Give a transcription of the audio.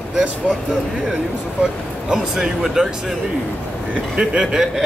That's fucked up. Yeah, you was a fuck. I'm gonna send you what Dirk sent me.